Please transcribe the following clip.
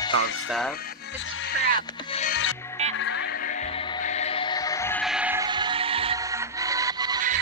Stop. Crap.